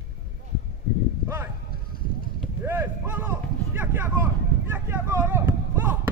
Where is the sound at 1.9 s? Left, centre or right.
Left.